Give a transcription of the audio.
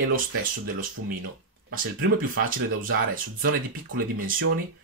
È lo stesso dello sfumino, ma se il primo è più facile da usare su zone di piccole dimensioni,